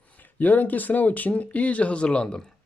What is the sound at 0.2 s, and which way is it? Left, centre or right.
Speech, left.